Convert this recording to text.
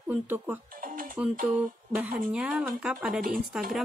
Untuk bahannya lengkap ada di Instagram.